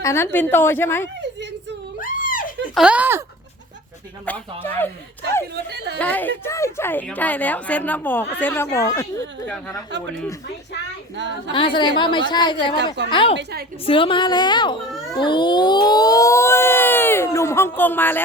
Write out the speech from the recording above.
อันนั้นปินโตใช่ไหม เสียงสูง เออ กระติกน้ำร้อนสองอัน จับพิรุธได้เลย ใช่ใช่ใช่ใช่แล้วเซนนะบอกเซนนะบอก เครื่องทำน้ำอุ่น ไม่ใช่ แสดงว่าไม่ใช่แสดงว่าไม่เอ้า เสือมาแล้วโอ้ยหนุ่มฮ่องกงมาแล้ว